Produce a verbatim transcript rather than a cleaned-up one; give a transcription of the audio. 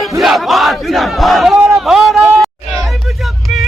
জিন্দাবাদ, জিন্দাবাদ। বলো বলো ভারত।